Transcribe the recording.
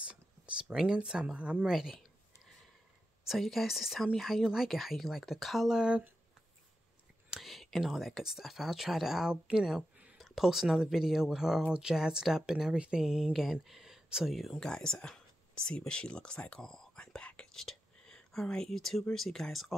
Spring and summer, I'm ready. So you guys just tell me how you like it, how you like the color, and all that good stuff. I'll, you know, post another video with her all jazzed up and everything, and so you guys see what she looks like all unpackaged. All right, YouTubers, you guys all.